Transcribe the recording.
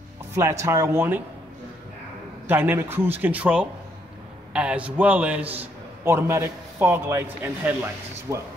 A flat tire warning, dynamic cruise control, as well as automatic fog lights and headlights as well.